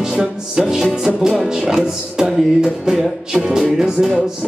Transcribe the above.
Танцовщица плачет, восстание прячет вырез звезд.